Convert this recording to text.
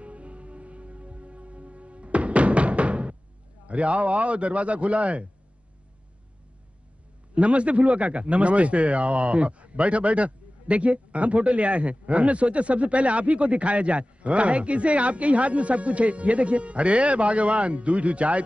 अरे आओ आओ, दरवाजा खुला है। नमस्ते फुलवा काका। नमस्ते, आओ आओ, बैठो बैठो। देखिए हम फोटो ले आए हैं। हमने सोचा सबसे पहले आप ही को दिखाया जाए, काहे कि इसे आपके ही हाथ में सब कुछ है। ये देखिए। अरे भगवान, दो चाय।